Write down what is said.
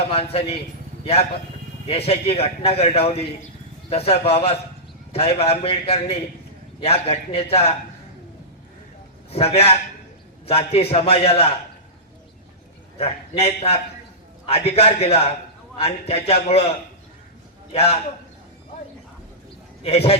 माणसांनी या देशाची घटना घडवली, तसं बाबासाहेब आंबेडकरांनी या घटनेचा सगळ्या जाती समाजाला घटनेचा अधिकार दिला आणि त्याच्यामुळं या देशाची.